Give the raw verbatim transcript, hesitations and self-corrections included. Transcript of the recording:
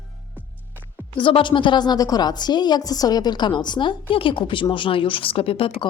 Zobaczmy teraz na dekoracje i akcesoria wielkanocne, jakie kupić można już w sklepie Pepco.